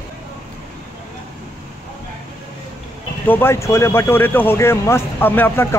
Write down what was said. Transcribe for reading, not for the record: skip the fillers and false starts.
तो भाई छोले भटूरे तो हो गए मस्त। अब मैं अपना